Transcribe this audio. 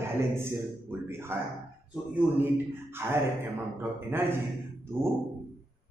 Valence shell will be higher. So you need higher amount of energy to